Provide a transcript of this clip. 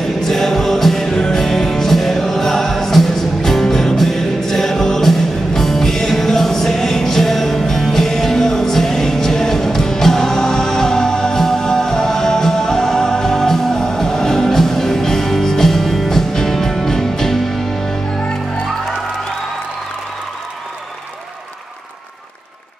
Devil in her angel eyes. There's a little bit of devil in those angel eyes.